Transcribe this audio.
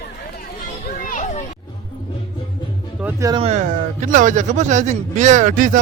તો અત્યારે અમે કેટલા વાગ્યા ખબર છે? I think 2-2:30.